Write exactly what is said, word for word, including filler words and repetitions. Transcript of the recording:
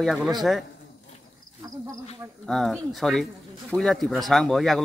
Yagulo se sorry puila Tiprasa bo yagulo.